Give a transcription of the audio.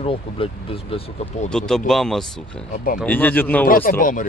Блядь, без, блядь, сука, повода. Тут Обама, сука. Обама. И едет на остров. Брат Обама.